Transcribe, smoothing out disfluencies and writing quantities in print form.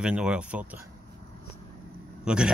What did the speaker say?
Oil filter. Look at that.